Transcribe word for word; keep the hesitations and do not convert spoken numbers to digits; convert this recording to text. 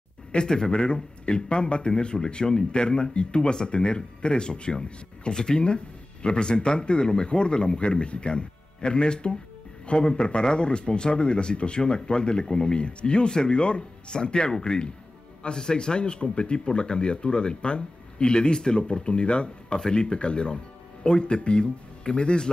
Este febrero, el P A N va a tener su elección interna y tú vas a tener tres opciones. Josefina, representante de lo mejor de la mujer mexicana. Ernesto, joven preparado, responsable de la situación actual de la economía. Y un servidor, Santiago Creel. Hace seis años competí por la candidatura del P A N y le diste la oportunidad a Felipe Calderón. Hoy te pido que me des la